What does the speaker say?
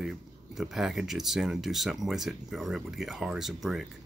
the package it's in and do something with it, or it would get hard as a brick.